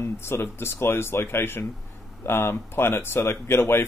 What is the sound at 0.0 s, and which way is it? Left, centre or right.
Speech, left.